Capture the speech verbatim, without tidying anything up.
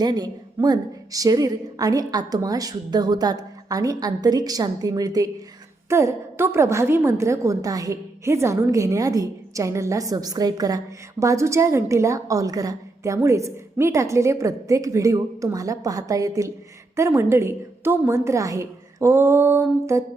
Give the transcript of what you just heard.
केल्याने मन, शरीर आणि आत्मा शुद्ध होतात आणि आंतरिक शांती मिळते. तर तो प्रभावी मंत्र कोणता आहे हे जाणून घेण्याआधी चॅनलला सबस्क्राईब करा, बाजूच्या घंटीला ऑल करा, त्यामुळेच मी टाकलेले प्रत्येक व्हिडिओ तुम्हाला पाहता येतील. तर मंडळी, तो मंत्र आहे ओम तत्.